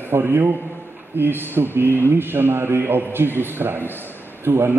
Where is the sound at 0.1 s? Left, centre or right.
Right.